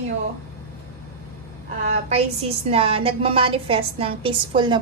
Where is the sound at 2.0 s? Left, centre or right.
Right.